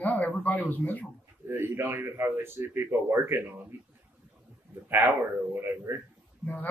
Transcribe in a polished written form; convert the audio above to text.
No, everybody was miserable. You don't even hardly see people working on the power or whatever. No, that